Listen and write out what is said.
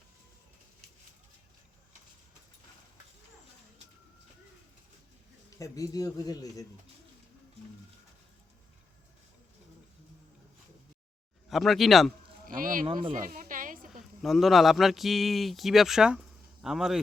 Video করে লইছে। আপনার কি নাম? আমার নন্দলাল। নন্দলাল, আপনার কি কি ব্যবসা? আমার এই।